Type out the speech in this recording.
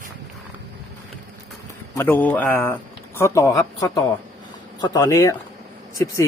มาดู ข้อต่อครับข้อต่อนี้ 14